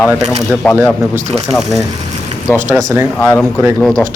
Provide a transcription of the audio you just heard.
2.5 টাকার মধ্যে পালে আপনি বুঝতে পারছেন, আপনি 10 টাকা সেলিং আরাম করে এগুলো 10।